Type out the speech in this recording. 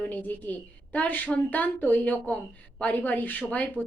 নিজেকে। তার সন্তান তো এরকম পারিবারিক সবাইয়ের প্রতি।